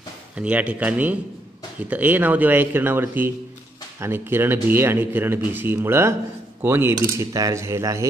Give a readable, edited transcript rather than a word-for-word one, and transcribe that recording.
आणि या ठिकाणी इथं ए नाव देऊया या किरणावरती आणि किरण BA आणि किरण BC मुळं कोन ABC तयार झालेला आहे.